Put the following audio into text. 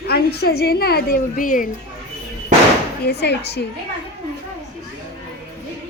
आणि सजे ना देव बीएल ये साईडची.